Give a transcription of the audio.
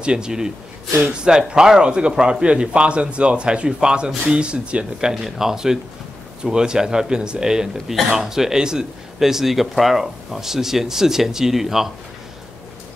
件几率，就是在 prior 这个 probability 发生之后才去发生 B 事件的概念啊，所以组合起来才会变成是 A and B 啊，所以 A 是类似一个 prior 啊，事前几率哈。